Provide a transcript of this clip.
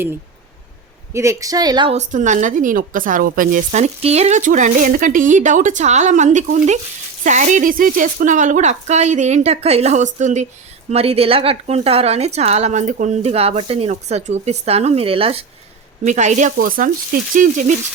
ఇది ఎక్స్ట్రా ఎలా వస్తుంది అన్నది నేను ఒక్కసారి ఓపెన్ చేస్తాను. క్లియర్గా చూడండి, ఎందుకంటే ఈ డౌట్ చాలా మందికి ఉంది. శారీ రిసీవ్ చేసుకున్న వాళ్ళు కూడా అక్క ఇది ఏంటక్క ఇలా వస్తుంది, మరి ఇది ఎలా కట్టుకుంటారు అని చాలా మందికి ఉంది. కాబట్టి నేను ఒకసారి చూపిస్తాను. మీరు ఎలా మీకు ఐడియా కోసం స్టిచ్చింగ్ మీరు.